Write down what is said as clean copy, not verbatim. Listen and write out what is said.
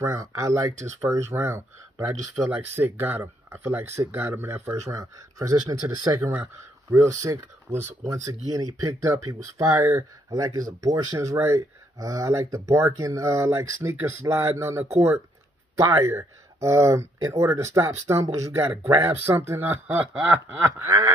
Round. I liked his first round, but I just feel like Sick got him. I feel like Sick got him in that first round. Transitioning to the second round, Real Sick was, once again, he picked up. He was fire. I like his abortions, right? I like the barking, like sneaker sliding on the court. Fire. In order to stop stumbles, you got to grab something.